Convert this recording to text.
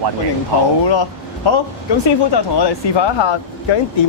混凝土咯。好，咁師傅就同我哋示範一下究竟點。